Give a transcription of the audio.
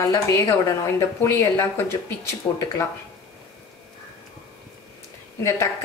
நல்லா வேக விடணும். இந்த புளியெல்லாம் கொஞ்சம் பிச்சு போட்டுக்கலாம். இந்த